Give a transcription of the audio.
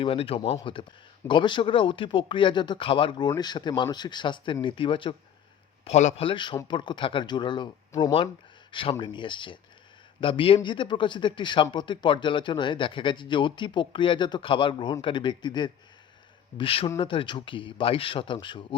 পরিমাণে জমাও হতে পারে। গবেষকরা অতি প্রক্রিয়াজাত খাবার গ্রহণের সাথে মানসিক স্বাস্থ্যের নেতিবাচক ফলাফলের সম্পর্ক থাকার জোরালো প্রমাণ সামনে নিয়ে এসছে। দ্য বিএমজিতে প্রকাশিত একটি সাম্প্রতিক পর্যালোচনায় দেখা গেছে যে অতি প্রক্রিয়াজাত খাবার গ্রহণকারী ব্যক্তিদের বিষণ্ণতার ঝুঁকি 22%